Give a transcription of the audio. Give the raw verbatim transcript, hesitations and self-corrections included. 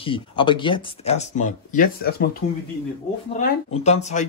Aber jetzt erstmal, jetzt erstmal tun wir die in den Ofen rein und dann zeige